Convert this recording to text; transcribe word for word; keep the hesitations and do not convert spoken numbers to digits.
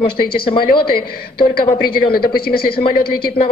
Что эти самолеты только в определенный, допустим, если самолет летит на